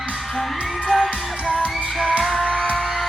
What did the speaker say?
แค่มีเธอข้างๆฉัน